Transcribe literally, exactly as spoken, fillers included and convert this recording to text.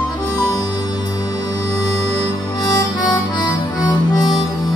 (no speech)